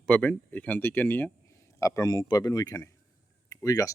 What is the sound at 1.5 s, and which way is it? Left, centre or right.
Speech, left.